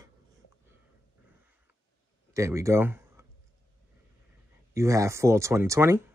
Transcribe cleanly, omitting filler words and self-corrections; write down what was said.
There we go. You have fall 2020.